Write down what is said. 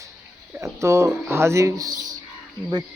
এত হাজি ব্যক্তি।